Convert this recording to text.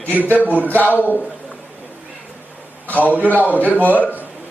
กินแต่บุญเก่า เขาอยู่เล่าจนเบิด